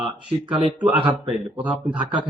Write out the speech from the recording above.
শীতকালে একটু আঘাত পাইলে, কোথাও আপনি ধাক্কা।